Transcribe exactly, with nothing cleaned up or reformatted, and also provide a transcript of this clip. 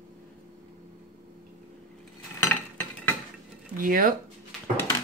Yep.